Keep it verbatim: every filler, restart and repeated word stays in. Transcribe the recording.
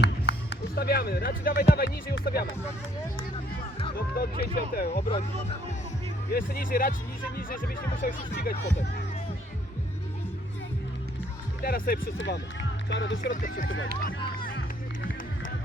Ustawiamy. Raci, dawaj, dawaj, niżej ustawiamy. Do, do odcięcia tę, obrońcy. Jeszcze niżej, Raci, niżej, niżej, żebyś nie musiał się ścigać potem. I teraz sobie przesuwamy. Czaro, do środka przesuwamy.